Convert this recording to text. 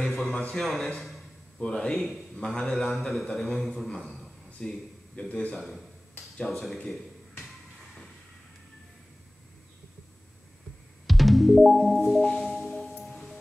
Informaciones por ahí, más adelante le estaremos informando. Así, ya ustedes saben. Chao, se les quiere.